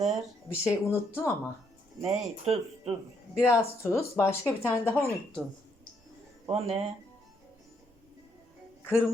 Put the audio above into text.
Bir şey unuttun ama. Ne? Tuz, tuz. Biraz tuz. Başka bir tane daha unuttun. O ne? Kırmızı.